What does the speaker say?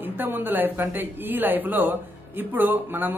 ఇంతకుముందు లైఫ్ కంటే ఈ లైఫ్ లో ఇప్పుడు మనము.